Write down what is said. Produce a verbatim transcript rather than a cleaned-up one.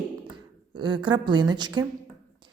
Краплиночки.